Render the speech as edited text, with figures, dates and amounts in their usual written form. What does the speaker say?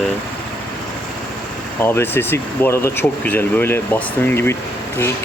ABS'si bu arada çok güzel. Böyle bastığın gibi.